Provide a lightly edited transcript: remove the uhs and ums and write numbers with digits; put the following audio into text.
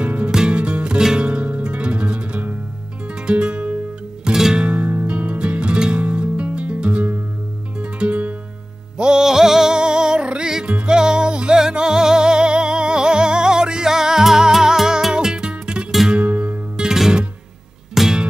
Borrico de Noria.